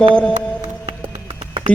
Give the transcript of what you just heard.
Kaur.